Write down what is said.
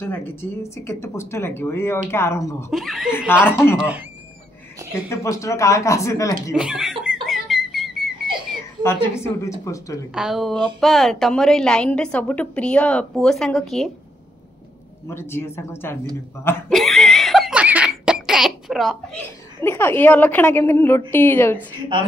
ଲାଗିଛି, ସେ କେତେ ପୋଷ୍ଟର ଲାଗିବ? ଏଇ ଅଇକା ଆରମ୍ଭ, କେତେ ପୋଷ୍ଟର କାହା କାହା ସହିତ ଲାଗିବ? ଆଜି ବି ସେ ଉଠୁଛି ପୋଷ୍ଟର ଲାଗିବ। ଆଉ ଅପା, ତମର ଏଇ ଲାଇନରେ ସବୁଠୁ ପ୍ରିୟ ପୁଅ ସାଙ୍ଗ କିଏ? ମୋର ଝିଅ ସାଙ୍ଗ ଚାନ୍ଦିନୀ ଅପା। ଦେଖ, ଏ ଅଲକ୍ଷଣା କେମିତି ଲୋଟି ହେଇଯାଉଛି।